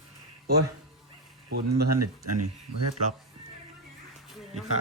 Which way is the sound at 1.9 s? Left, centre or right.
Right.